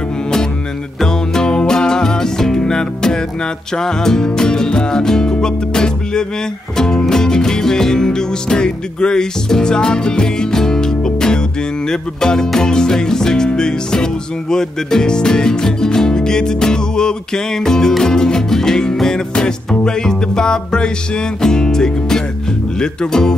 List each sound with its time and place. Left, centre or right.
1.0 s music: left
19.4 s music: left